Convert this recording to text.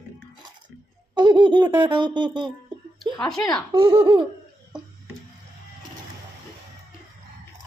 হাসে না।